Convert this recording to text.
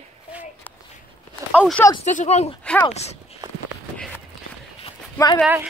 Oh shucks, this is the wrong house. My bad.